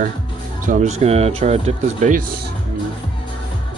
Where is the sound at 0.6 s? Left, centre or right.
Right.